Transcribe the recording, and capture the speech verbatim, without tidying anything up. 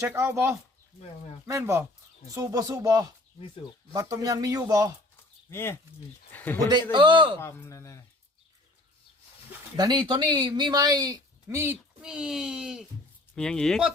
Check out บ่ ไม่เอาไม่เอา แม่นบ่สู้บ่สู้บ่ มีสุ บัตรต้มยันมีอยู่บ่ มี บ่ได้เออ ความนั่นน่ะ ดานี่ตอนนี้มีไหมมีมี มีหยังอีก บ่.